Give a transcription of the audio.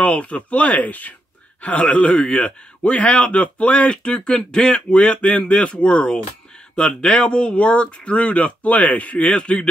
The flesh. Hallelujah. We have the flesh to contend with in this world. The devil works through the flesh. Yes, he